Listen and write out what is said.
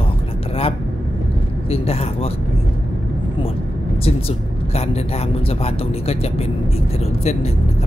อกนะครับ ซึ่งถ้าหากว่า หมดสิ้นสุดการเดินทางบนสะพานตรงนี้ก็จะเป็นอีกถนนเส้นหนึ่งนะครับ